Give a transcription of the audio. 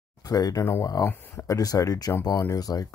Played in a while. I decided to jump on. It was like